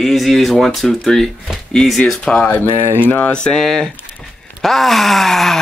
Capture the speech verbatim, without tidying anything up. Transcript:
Easiest one, two, three. Easiest pie, man. You know what I'm saying? Ah!